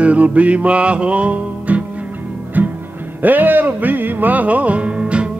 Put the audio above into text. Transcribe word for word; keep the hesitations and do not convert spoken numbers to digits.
It'll be my home. It'll be my home.